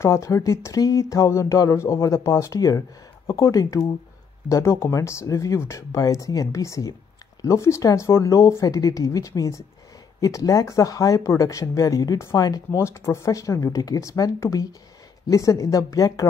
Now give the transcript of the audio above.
$33,000 over the past year, according to the documents reviewed by CNBC. Lofi stands for low fidelity, which means it lacks a high production value. You'd find it most professional music. It's meant to be listened in the background.